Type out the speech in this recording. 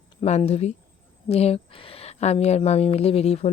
বান্ধবী। যাই হোক, আমি আর মামি মিলে বেরিয়ে পড়লাম।